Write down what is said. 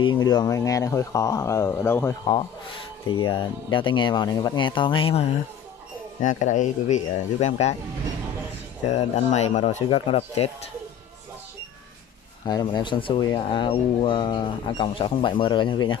Đi ngoài đường nghe nó hơi khó, hoặc là ở đâu hơi khó thì đeo tai nghe vào này vẫn nghe to ngay mà nha. Cái đấy quý vị giúp em cái, chứ ăn mày mà rồi sẽ gất nó đập chết. Đây là một em Sansui AU A607MR nha quý vị nha.